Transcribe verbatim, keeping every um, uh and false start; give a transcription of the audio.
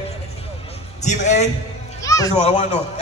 Team A, first of all, I want to know.